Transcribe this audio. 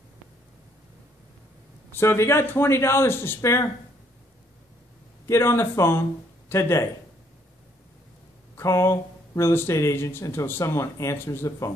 So if you got $20 to spare, get on the phone today. Call real estate agents until someone answers the phone.